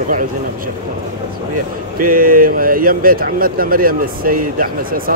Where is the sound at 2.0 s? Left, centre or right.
Right.